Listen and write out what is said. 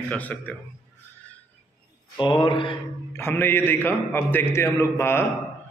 कर सकते हो। और हमने ये देखा, अब देखते हैं हम लोग बाहर।